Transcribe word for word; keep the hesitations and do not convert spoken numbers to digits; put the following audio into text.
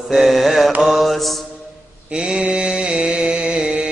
Theos.